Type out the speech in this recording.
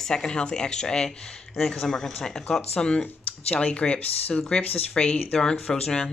Second healthy extra A, and then because I'm working tonight, I've got some jelly grapes. So the grapes is free, they aren't frozen or anything.